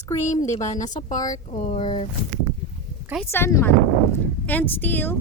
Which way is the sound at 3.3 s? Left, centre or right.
Left.